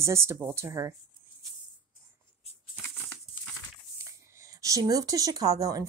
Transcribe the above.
Irresistible to her. She moved to Chicago and